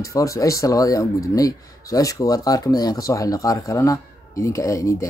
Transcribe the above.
Su-aashiisa labaad ayaan u gudubnay. Su-aasha koowaad qaar kamid ayaan kasoo xalinay, qaar kalena idinka ayaa inii.